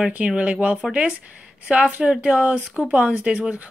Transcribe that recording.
Working really well for this. So after those coupons, this was